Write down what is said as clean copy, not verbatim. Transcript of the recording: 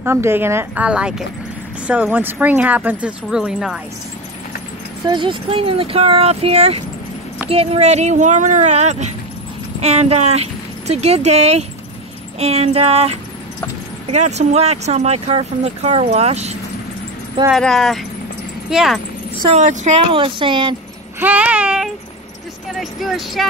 I'm digging it. I like it. So when spring happens, it's really nice. So just cleaning the car off here, getting ready, warming her up, and it's a good day. And I got some wax on my car from the car wash. But yeah, so it's Pamela saying, hey, just gonna do a shout.